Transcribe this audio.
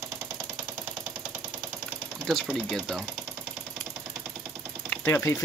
It does pretty good though. I think I paid